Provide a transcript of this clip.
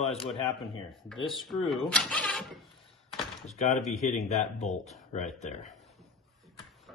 Realize what happened here. This screw has got to be hitting that bolt right there.